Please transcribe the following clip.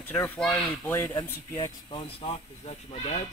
Today we're flying the Blade MCPX bone stock. This is actually my dad's.